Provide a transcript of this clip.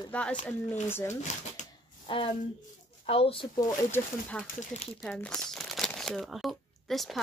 That is amazing. I also bought a different pack for 50 pence. So I hope this pack.